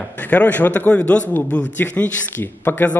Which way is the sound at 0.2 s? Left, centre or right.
Left.